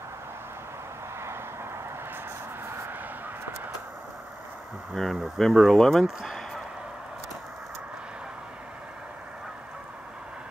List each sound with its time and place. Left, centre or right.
1.2 s vehicle: right
4.9 s speech: centre
6.0 s a sound: centre